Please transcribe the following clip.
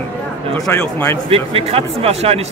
Wahrscheinlich auf mein Wir kratzen wahrscheinlich.